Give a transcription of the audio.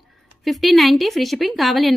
1590 free shipping. కావాలి.